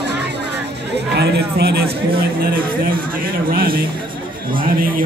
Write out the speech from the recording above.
Out in front is Core Athletics. That was Jada Rhyming. Rhyming.